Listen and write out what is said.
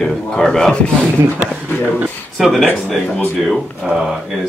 To carve out. So the next thing we'll do is